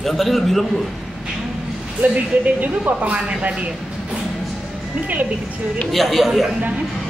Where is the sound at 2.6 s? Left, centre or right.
Right.